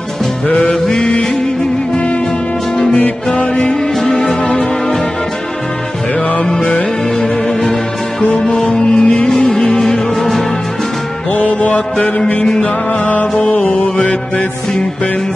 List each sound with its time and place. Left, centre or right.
0.9 s music: left
3.3 s music: left
6.4 s music: centre
9.5 s music: centre
11.3 s music: left
13.4 s mantra: left